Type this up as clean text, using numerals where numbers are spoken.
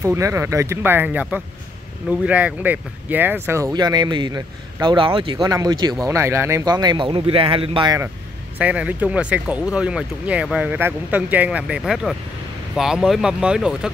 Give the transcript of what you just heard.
Full hết rồi, đời 93 hàng nhập á. Nubira cũng đẹp, giá sở hữu cho anh em thì đâu đó chỉ có 50 triệu mẫu này là anh em có ngay mẫu Nubira 203 rồi. Xe này nói chung là xe cũ thôi nhưng mà chủ nhà về người ta cũng tân trang làm đẹp hết rồi. Vỏ mới, mâm mới, nội thất.